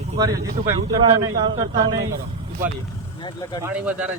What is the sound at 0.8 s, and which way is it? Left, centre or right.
Speech, right.